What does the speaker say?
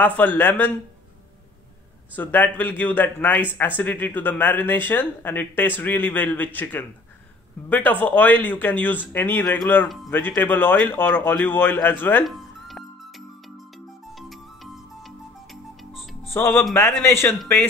Half a lemon, so that will give that nice acidity to the marination and it tastes really well with chicken. Bit of oil, you can use any regular vegetable oil or olive oil as well. So our marination paste